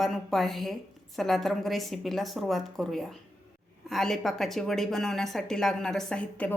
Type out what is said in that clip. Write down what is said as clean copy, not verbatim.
उपाय आहे. चला तर मग रेसिपीला सुरुवात करूया. आलेपाकाची वडी बनवण्यासाठी लागणारं साहित्य.